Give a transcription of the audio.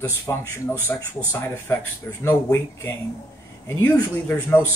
Dysfunction, no sexual side effects, there's no weight gain, and usually there's no